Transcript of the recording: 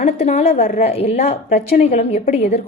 தியானத்தினால வர்ற எல்லா பிரச்சனைகளும் எப்படி.